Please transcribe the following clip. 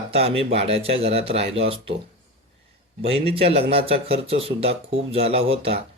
आता आम्ही भाड्याच्या घरात राहिलो असतो. बहिणीच्या लग्नाचा खर्चसुद्धा खूप झाला होता.